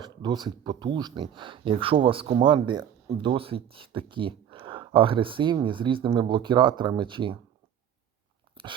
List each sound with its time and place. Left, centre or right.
0.0 s speech: centre
8.5 s biting: right